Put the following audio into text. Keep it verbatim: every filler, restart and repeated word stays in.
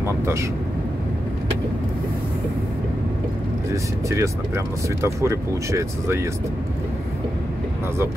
Монтаж. Здесь интересно, прямо на светофоре получается заезд на заправку.